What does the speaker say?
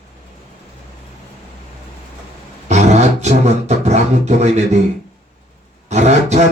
ఆ రాజ్యం అంత ప్రాముఖ్యమైనది. ఆ రాజ్యాన్ని.